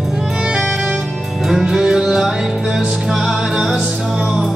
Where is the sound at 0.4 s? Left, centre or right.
Centre.